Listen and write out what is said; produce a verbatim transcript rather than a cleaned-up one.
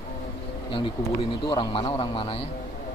Yang dikuburin itu orang mana, orang mananya?